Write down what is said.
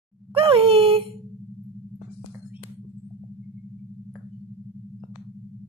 Chloe!